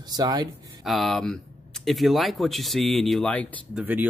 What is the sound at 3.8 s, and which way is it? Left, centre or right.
Speech, centre.